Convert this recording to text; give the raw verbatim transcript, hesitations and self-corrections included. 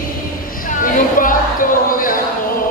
Y un pacto de amor.